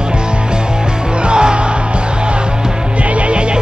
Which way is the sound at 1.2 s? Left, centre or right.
Right.